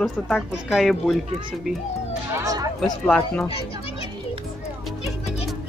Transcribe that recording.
Просто так пускає бульки собі. Безплатно.